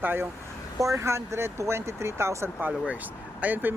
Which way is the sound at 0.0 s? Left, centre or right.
Right.